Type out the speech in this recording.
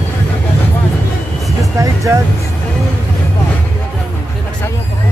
Excuse na judge.